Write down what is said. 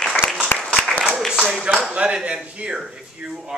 And I would say don't let it end here. If you